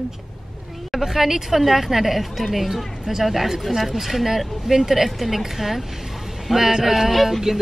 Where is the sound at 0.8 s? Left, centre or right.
Centre.